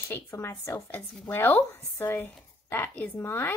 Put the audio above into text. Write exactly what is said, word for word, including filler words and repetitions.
Sheet for myself as well. So that is mine.